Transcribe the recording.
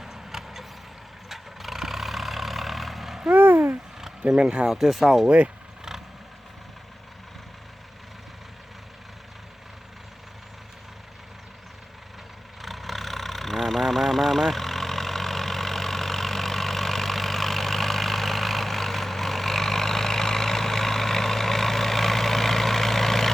จั่งแม่นห้าวแต่เช้าเว้ย มา มา มา มา มา